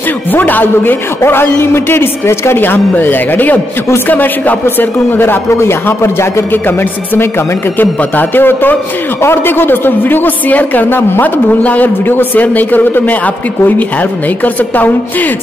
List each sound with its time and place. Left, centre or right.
0.3 s a man's voice: left
2.6 s a man's voice: left
5.5 s a man's voice: left
6.5 s a man's voice: left
14.4 s a woman's voice: left